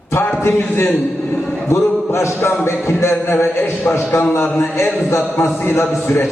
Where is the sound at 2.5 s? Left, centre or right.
Left.